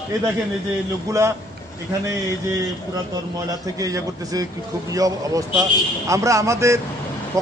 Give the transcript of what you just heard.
এই দেখেন, এই যে লোকগুলা এখানে এই যে পুরাতন ময়লা থেকে ইয়ে করতেছে, খুব ইয়ে অবস্থা। আমরা আমাদের।